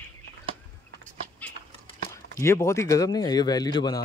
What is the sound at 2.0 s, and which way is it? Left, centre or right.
A man's voice, centre.